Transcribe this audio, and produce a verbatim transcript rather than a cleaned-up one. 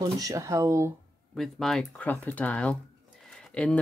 Punch a hole with my Crop-A-Dile in the